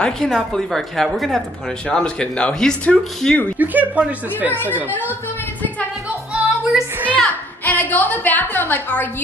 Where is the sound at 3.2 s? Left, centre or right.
Centre.